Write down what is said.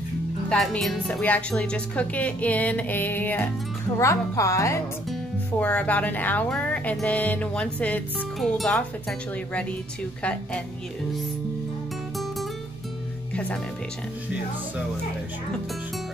That means that we actually just cook it in a crock pot for about an hour, and then once it's cooled off, it's actually ready to cut and use. Because I'm impatient. She is so impatient with this crap.